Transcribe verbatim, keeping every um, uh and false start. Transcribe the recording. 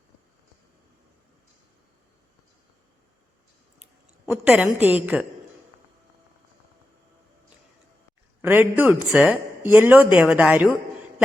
ഉത്തരം തേക്ക്. Redwoods, yellow ദേവദാരു.